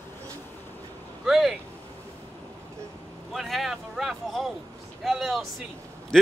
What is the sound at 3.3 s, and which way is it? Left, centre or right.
A man's voice, centre.